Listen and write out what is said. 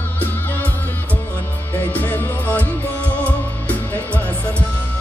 ยามขึ้นฮอดได้แต่ลอยมองในวาสนา